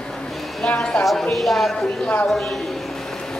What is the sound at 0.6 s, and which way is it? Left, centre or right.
Speech, centre.